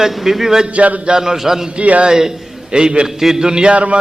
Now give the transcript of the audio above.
বিবি বাচ্চার জানো শান্তি আয়, এই ব্যক্তি দুনিয়ার।